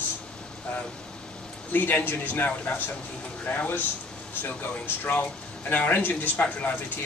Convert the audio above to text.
Lead engine is now at about 1700 hours, still going strong, and our engine dispatch reliability